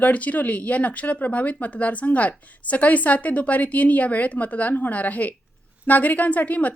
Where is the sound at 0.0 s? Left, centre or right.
Left.